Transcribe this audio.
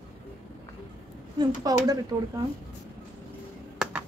നമുക്ക് പൗഡർ ഇട്ട് കൊടുക്കാം.